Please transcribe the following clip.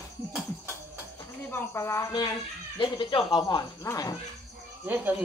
อันนี้บองปลาร้า แม่น เดี๋ยวสิไปจ่มข้าวฮ้อนมาให้ เดี๋ยวจะ